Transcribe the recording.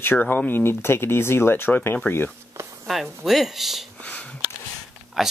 It's your home. You need to take it easy. Let Troy pamper you. I wish. I